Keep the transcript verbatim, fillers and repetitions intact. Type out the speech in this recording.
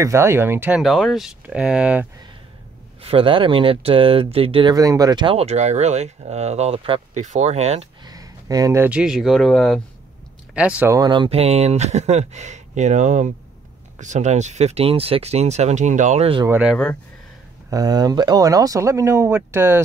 Value. I mean, ten dollars uh, for that. I mean, it uh, they did everything but a towel dry, really, uh, with all the prep beforehand. And uh, geez, you go to a Esso and I'm paying, you know, sometimes fifteen, sixteen, seventeen dollars or whatever. Um, but oh, and also let me know what uh,